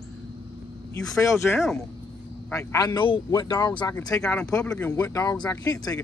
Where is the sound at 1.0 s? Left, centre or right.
Centre.